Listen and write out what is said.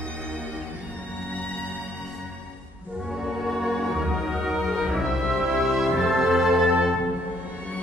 (no speech)